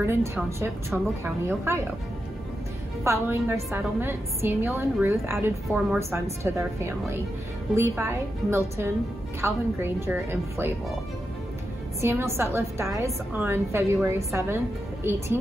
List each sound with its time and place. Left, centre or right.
0.0 s a woman's voice: centre
3.0 s a woman's voice: centre
12.0 s a woman's voice: centre